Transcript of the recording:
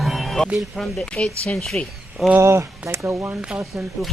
Built from the 8th century, like a 1200.